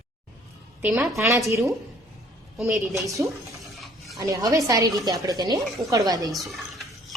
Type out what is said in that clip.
તેમાં ધાણા જીરું ઉમેરી દઈશું અને હવે સારી રીતે આપણે તેને ઉકળવા દઈશું.